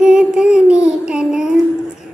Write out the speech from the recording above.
तने टन.